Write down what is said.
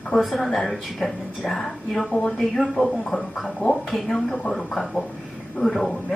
그것으로 나를 죽였는지라. 이로 보건대 율법은 거룩하고 계명도 거룩하고 의로우며.